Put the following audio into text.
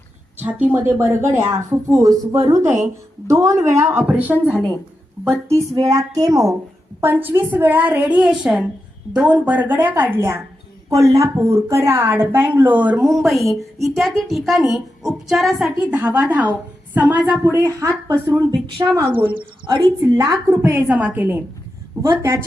छातीमध्ये बरगड्या, फुफ्फुस व हृदय 2 वेळा ऑपरेशन झाले. 32 वेळा केमो, 25 वेळा रेडिएशन, 2 बरगड्या काढल्या. कोल्हापूर, कराड, बँगलोर, मुंबई इत्यादी ठिकाणी उपचारासाठी धावाधाव, समाजापुढे हात पसरून भिक्षा मागून 2.5 लाख रुपये जमा केले व त्याच्या.